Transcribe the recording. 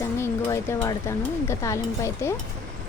ఇంగువ అయితే వాడతాను. ఇంకా తాలింపు అయితే.